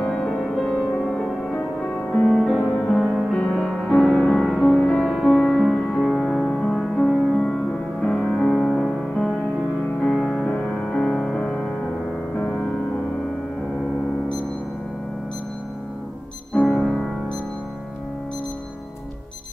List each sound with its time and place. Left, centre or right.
0.2 s music: centre
3.3 s music: centre
10.1 s music: centre
10.4 s music: centre
10.9 s music: centre
16.5 s music: centre